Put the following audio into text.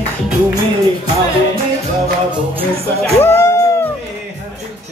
तू मेरे ख्वाबों में, जवाबों में, सवालों में, हर।